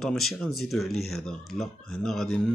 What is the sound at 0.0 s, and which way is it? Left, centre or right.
Speech, centre.